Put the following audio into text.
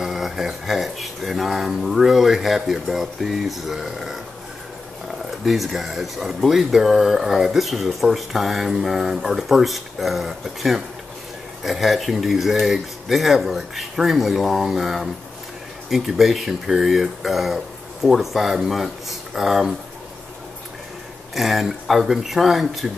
Have hatched, and I'm really happy about these guys. I believe there are. This was the first time, or the first attempt at hatching these eggs. They have an extremely long incubation period, 4 to 5 months. And I've been trying to